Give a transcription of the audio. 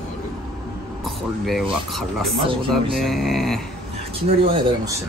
これは辛そうだね。気乗りはね、誰もしてない。